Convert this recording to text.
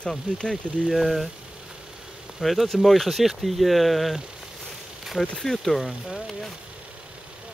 Dan, hier kijken, die, hoe heet dat is een mooi gezicht, die, hoe heet de vuurtoren. Ja.